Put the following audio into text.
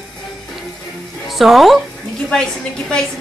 So? Niki paisi, niki paisi.